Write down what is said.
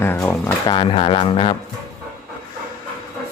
ครับผมอาการหารังนะครับ